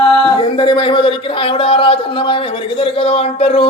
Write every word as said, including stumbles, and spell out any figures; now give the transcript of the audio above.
ఎందరి మహిమ దొరికిన ఆవిడ రాజన్న మహిమ ఎవరికి దొరకదు అంటారు.